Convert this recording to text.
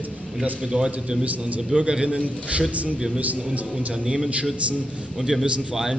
Und das bedeutet, wir müssen unsere Bürgerinnen schützen, wir müssen unsere Unternehmen schützen und wir müssen vor allen